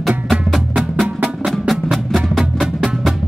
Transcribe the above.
(no speech)